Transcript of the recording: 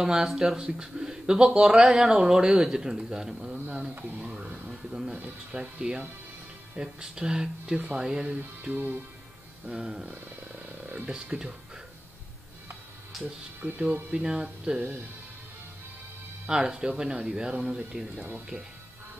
Master 6. ഇതിപ്പോൾ കുറേ ഞാൻ ഡൗൺലോഡ് ചെയ്ത് വെച്ചിട്ടുണ്ട് ഈ സാധനം, അതുകൊണ്ടാണ് പിന്നെ നമുക്കിതൊന്ന് എക്സ്ട്രാക്ട് ചെയ്യാം. Extract file to desktop. ഡെസ്ക്ടോപ്പിനകത്ത് desktop തന്നെ മതി, വേറെ ഒന്നും സെറ്റ് ചെയ്യുന്നില്ല. ഓക്കെ.